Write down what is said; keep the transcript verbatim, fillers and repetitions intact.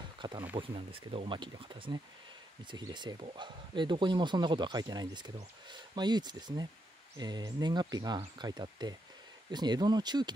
方の墓碑なんですけど、おまきの方ですね。光秀聖母。えー、どこにもそんなことは書いてないんですけど、まあ、唯一ですね、えー、年月日が書いてあって、要するに江戸の中期。